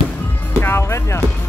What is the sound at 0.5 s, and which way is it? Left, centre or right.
Music, left.